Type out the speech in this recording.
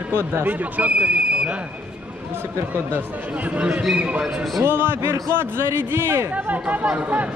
Апперкот даст. Видео четко видно. Да. Пусть апперкот даст. Вова, апперкот заряди!